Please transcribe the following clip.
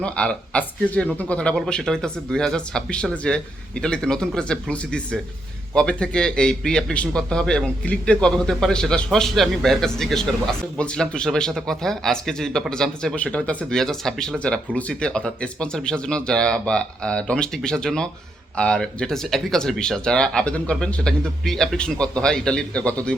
আর আজকে যে নতুন কথাটা বলবো সেটা হইতাছে 2026 সালে যে ইটালিতে নতুন করে যে ফ্লুসি দিচ্ছে, কবে থেকে এই প্রি অ্যাপ্লিকেশন করতে হবে এবং ক্লিক ডে কবে হতে পারে সেটা সরাসরি আমি ভাইয়ের কাছে জিজ্ঞেস করবো। আজকে বলছিলাম তুষার ভাইয়ের সাথে কথা, আজকে যে ব্যাপারটা জানতে চাইবো সেটা হইতাছে 2026 সালে যারা ফ্লুসিতে অর্থাৎ স্পন্সর ভিসার জন্য যারা বা ডোমেস্টিক ভিসার জন্য আর যেটা হচ্ছে এগ্রিকালচার ভিসা যারা আবেদন করবেন সেটা কিন্তু প্রি অ্যাপ্লিকেশন করতে হয়। ইটালির গত 2